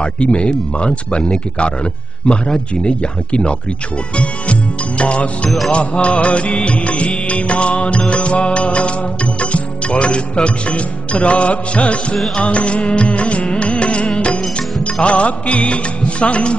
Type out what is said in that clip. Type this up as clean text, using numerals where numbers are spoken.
Party में मांस बनने के कारण महाराज जी ने यहाँ की नौकरी छोड़ दी। मांस आहारी मानवा, परतक्ष राक्षस अंग, ताकि संग।